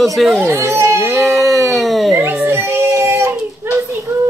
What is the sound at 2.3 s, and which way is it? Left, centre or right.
Child singing, right.